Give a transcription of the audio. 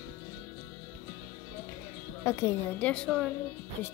Okay, now this one, just